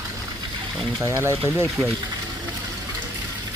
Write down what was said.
สงสัยอะไรไปเรื่อยเปื่อย